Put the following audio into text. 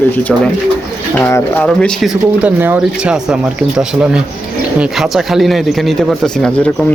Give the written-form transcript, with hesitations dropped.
দেখি চলেন। আর আরও বেশ কিছু কবুতর নেওয়ার ইচ্ছা আছে আমার, কিন্তু আসলে আমি খাঁচা খালি নাই দেখে নিতে পারতেছি না। যেরকম।